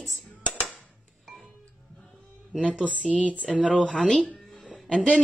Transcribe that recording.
Nettle seeds and raw honey. And then